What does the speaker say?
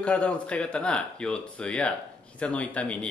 体の使い方が腰痛や膝の痛みに。